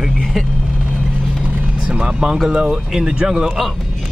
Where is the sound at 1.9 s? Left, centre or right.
Right.